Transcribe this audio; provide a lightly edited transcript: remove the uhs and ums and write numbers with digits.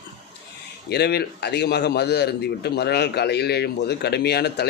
இரவில் அதிகமாக மது அருந்திவிட்டு மறுநாள் காலையில் எழும்போது கடுமையான தலை.